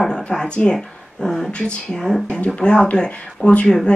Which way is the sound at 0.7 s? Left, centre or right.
Centre.